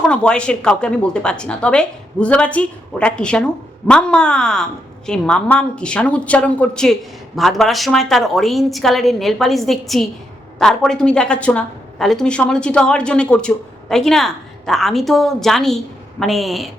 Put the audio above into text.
কোনো বয়সের কাউকে আমি বলতে পারছি না, তবে বুঝতে পারছি ওটা কিষাণু মাম্মাম। সেই মাম্মাম কিষাণু উচ্চারণ করছে। ভাত বাড়ার সময় তার অরেঞ্জ কালারের নেল পালিশ দেখছি, তারপরে তুমি দেখাচ্ছ না, তাহলে তুমি সমালোচিত হওয়ার জন্য করছো, তাই কি না? তা আমি তো জানি, মানে।